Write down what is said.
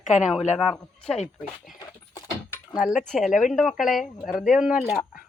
വെക്കാനാവൂല, നിറച്ചായിപ്പോയി. നല്ല ചിലവുണ്ട് മക്കളെ, വെറുതെ ഒന്നുമല്ല.